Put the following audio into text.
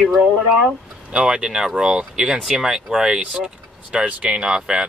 You roll at all? No, I did not roll. You can see where I started skating off at.